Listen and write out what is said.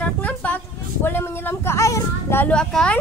Nampak boleh menyelam ke air, lalu akan.